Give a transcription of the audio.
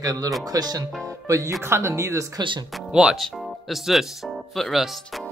A little cushion, but you kind of need this cushion. Watch, it's this footrest.